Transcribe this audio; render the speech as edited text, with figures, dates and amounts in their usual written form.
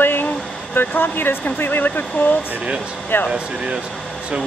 The Compute is completely liquid cooled? It is. Yeah. Yes, it is. So